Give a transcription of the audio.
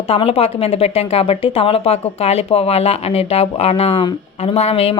తమలపాకు మీద పెట్టాం కాబట్టి తమలపాకు కాలిపోవాలా అనే అనుమానం ఏం.